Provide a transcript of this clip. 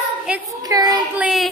It's currently